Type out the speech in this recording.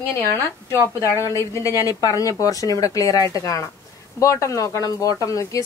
ഇങ്ങനെയാണ് ടോപ്പ്. ഇതാണ് കണ്ടത്. ഇതിന്റെ ഞാൻ ഈ പറഞ്ഞ പോർഷൻ ഇവിടെ ക്ലിയർ ആയിട്ട് കാണാം. ബോട്ടം നോക്കണം. ബോട്ടം നോക്കി.